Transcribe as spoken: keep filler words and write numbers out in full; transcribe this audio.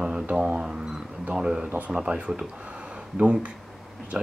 dans, dans, le, dans son appareil photo. Donc, je dirais